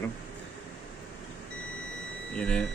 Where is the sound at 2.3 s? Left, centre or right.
Centre.